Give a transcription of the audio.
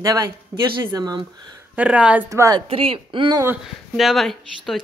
Давай, держись за маму. Раз, два, три. Ну, давай, что?